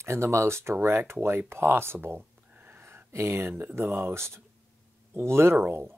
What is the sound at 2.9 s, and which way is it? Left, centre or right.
Speech, right.